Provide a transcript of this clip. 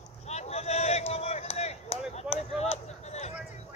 Bowling, bowling, Prabhat.